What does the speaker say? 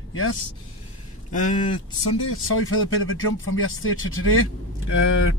Yes, Sunday. Sorry for the bit of a jump from yesterday to today.